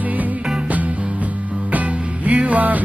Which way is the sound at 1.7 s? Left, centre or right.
Right.